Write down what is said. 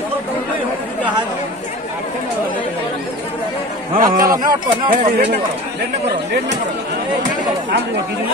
ହଁ, ହଁ। ଲେଟ୍ ନାଇଁ କର, ଲେଟ୍ ନାଇଁ କର, ଲେଟ୍ ନାଇଁ କର।